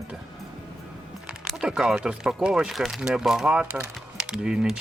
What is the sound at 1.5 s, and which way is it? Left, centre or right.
Speech, centre.